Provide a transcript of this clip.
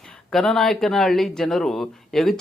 ಕನ್ನನಾಯಕನಹಳ್ಳಿ ಜನರು.